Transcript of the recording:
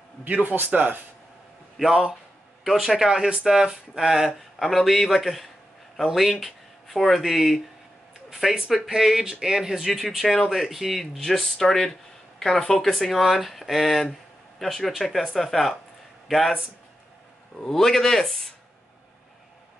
Beautiful stuff. Y'all, go check out his stuff. I'm going to leave like a link for the Facebook page and his YouTube channel that he just started kind of focusing on, and y'all should go check that stuff out. Guys, look at this.